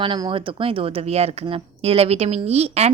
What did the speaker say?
முகத்துக்கும் இது உதவியாக இருக்குங்க. இதில் vitamin E and